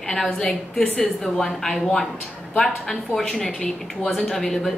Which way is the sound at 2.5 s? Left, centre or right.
Centre.